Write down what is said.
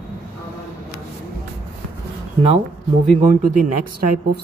Now moving on to the next type of